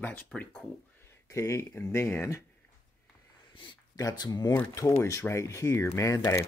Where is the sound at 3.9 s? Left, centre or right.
Left.